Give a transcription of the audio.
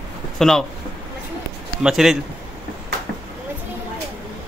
सुनाओ। मछली।